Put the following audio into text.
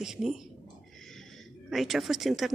Aici a fost internat.